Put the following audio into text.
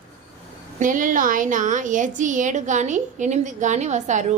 నెలల్లో అయినా SG 7 గాని 8 గాని వస్తారు.